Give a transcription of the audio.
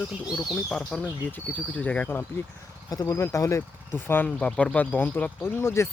কিন্তু ওরকমই পারফরমেন্স দিয়েছে কিছু কিছু জায়গায়। এখন আপনি হয়তো বলবেন তাহলে তুফান বা বরবাদ বা অন্তরাত্মা অন্য যে